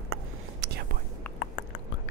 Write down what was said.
Yeah, boy.